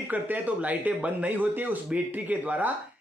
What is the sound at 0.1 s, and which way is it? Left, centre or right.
Speech, right.